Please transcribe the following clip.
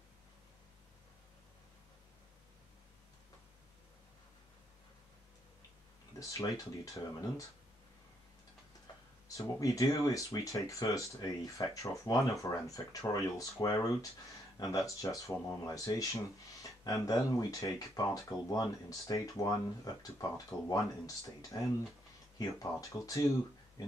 The Slater determinant. So what we do is we take first a factor of 1 over n factorial square root, and that's just for normalization. And then we take particle 1 in state 1 up to particle 1 in state n, here particle 2 in